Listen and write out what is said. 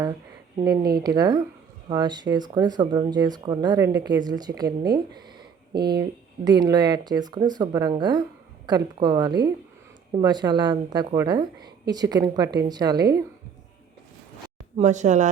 నేను నీట్గా వాష్ చేసుకుని శుభ్రం చేసుకున్న 2 కేజీల చికెన్ని ఈ దీనిలో యాడ్ చేసుకుని శుభ్రంగా కలుపుకోవాలి. ఈ మసాలా అంతా కూడా ఈ చికెన్కి పట్టించాలి. మసాలా.